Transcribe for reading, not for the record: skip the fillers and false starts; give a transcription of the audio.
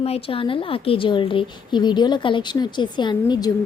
My channel Akki jewellery. ఈ వీడియోలో collection వచ్చేసి అన్ని.